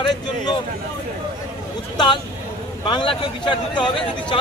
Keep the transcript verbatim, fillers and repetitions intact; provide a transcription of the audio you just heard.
জন্য উত্তাল বাংলাকে বিচার দিতে হবে। যদি চান।